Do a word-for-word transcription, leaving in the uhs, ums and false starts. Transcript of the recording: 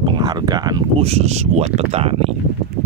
Penghargaan khusus buat petani.